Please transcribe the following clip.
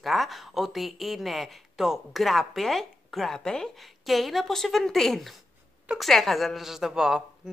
Ότι είναι το Grape και είναι από Seventeen. Το ξέχασα να σας το πω.